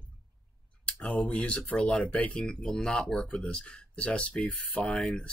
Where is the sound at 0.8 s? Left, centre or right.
Centre.